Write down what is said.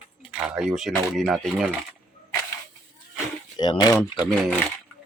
Aayusin na uli natin yun. Kaya ngayon kami.